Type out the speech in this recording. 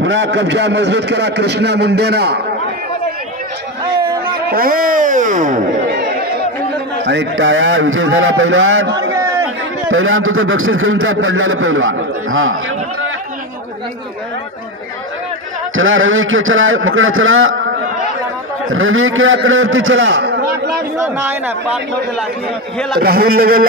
पुन्हा कब्जा मजबूत करा कृष्णा मुंडेना. ओ आणि टाळ्या विजय झाला पैलवान. पैलवान तुझं बक्षीस घेऊन जा पडलेला पैलवान. हा चला रवी के चला, पकडा चला रवी के आकड्यावरती चला. राहुल लेवल.